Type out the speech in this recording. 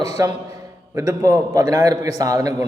വർഷം ഇതിപ്പോൾ 10,000 റുപ്യക്ക് സാധനം.